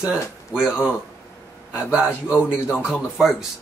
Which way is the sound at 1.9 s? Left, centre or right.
Centre.